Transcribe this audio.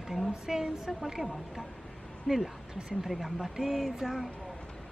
In un senso e qualche volta nell'altro, sempre gamba tesa.